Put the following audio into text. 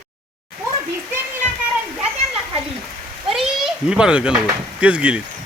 पोरं भिजते विनाकारण, घ्या त्यांना खाली परी. मी पाठवलं त्यांना वर. तेच गेले.